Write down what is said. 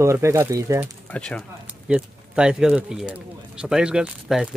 100 रुपये का पीस है। अच्छा। ये 27 गज होती है। 27 गज? 27।